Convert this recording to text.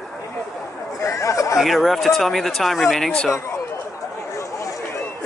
You need a ref to tell me the time remaining, so.